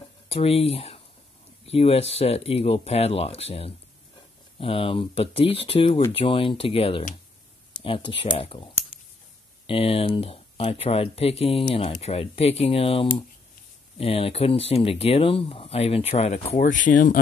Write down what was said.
Three US set Eagle padlocks in. But these two were joined together at the shackle. And I tried picking and I tried picking them, and I couldn't seem to get them. I even tried a core shim.